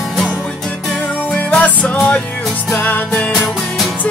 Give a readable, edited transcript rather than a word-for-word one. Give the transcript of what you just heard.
What would you do if I saw you standing waiting?